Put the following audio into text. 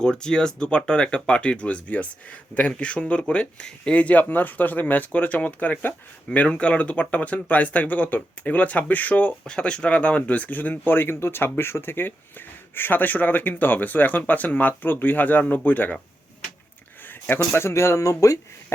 Gorgeous দুপাট্টার একটা party dress বিয়ার্স। দেখেন কি সুন্দর করে এই যে আপনার সুতার সাথে ম্যাচ করে চমৎকার একটা মেরুন কালারের দুপাট্টা পাচ্ছেন। প্রাইস থাকবে কত? এগুলো 2600-2700 টাকা দামের ড্রেস, কিছুদিন পরেই কিন্তু 2600 থেকে 2700 টাকাতে কিনতে হবে। সো এখন পাচ্ছেন মাত্র 2090 টাকা। এখন পাচ্ছেন 2090।